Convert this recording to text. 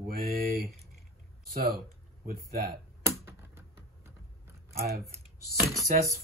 Way. So, with that, I have successfully.